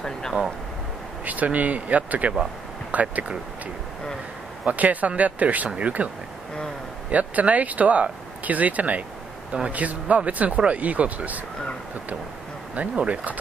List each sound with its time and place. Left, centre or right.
0.0 s speech: centre
1.2 s speech: right
4.6 s speech: right
7.1 s speech: right
12.9 s speech: right